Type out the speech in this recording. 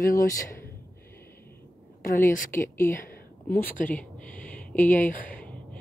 Велось пролески и мускари, и я их